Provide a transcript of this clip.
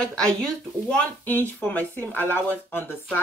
I used 1 inch for my seam allowance on the side.